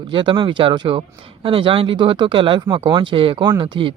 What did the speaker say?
જે તમે વિચારો છો, અને જાણી લીધું હતું કે લાઈફમાં કોણ છે, કોણ નથી.